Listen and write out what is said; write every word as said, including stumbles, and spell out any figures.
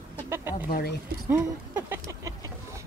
Oh, buddy.